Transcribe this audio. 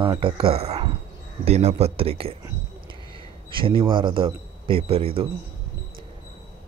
ಕರ್ನಾಟಕ ದಿನಪತ್ರಿಕೆ ಶನಿವಾರದ ಪೇಪರ್ ಇದು.